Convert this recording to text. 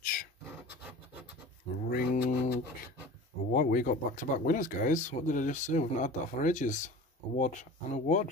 Ring. What, we got back-to-back winners, guys. What did I just say? We've not had that for ages. A wad and a wad.